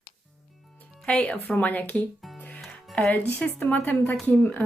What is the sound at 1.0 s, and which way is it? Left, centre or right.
Speech, left.